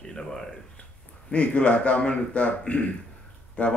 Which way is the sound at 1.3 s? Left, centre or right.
Left.